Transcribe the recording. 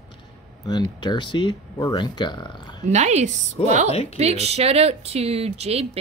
And then Darcy Werenka. Nice. Cool, well, thank you. Big shout out to Jay.